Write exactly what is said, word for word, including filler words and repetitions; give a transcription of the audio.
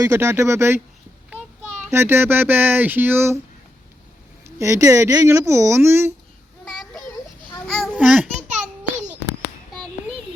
Tata bye bye, tata bye bye. See you. ഏറ്റി ഏറ്റിയാ നിങ്ങൾ പോന്ന്? ഏ?